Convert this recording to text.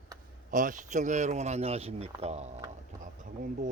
시청자 여러분 안녕하십니까. 자, 강원도.